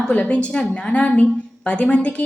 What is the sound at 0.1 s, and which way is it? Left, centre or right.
A woman's voice, left.